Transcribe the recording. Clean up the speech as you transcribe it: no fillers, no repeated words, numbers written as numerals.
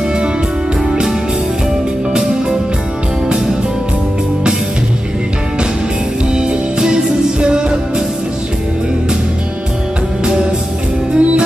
This is your decision, and there's